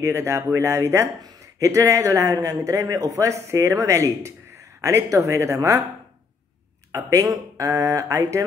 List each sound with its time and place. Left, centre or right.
0.0 s speech: right
6.9 s speech: right